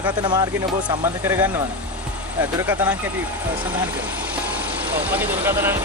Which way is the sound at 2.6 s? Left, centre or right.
Centre.